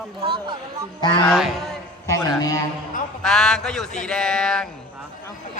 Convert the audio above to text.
กายแข่งอย่างเนี้ย นางก็อยู่สีแดง